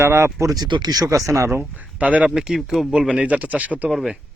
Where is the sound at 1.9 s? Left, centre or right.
Right.